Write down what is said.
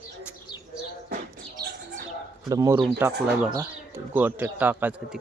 इकडं मुरुम टाकलाय बघा, ते गोट्यात टाकायचं.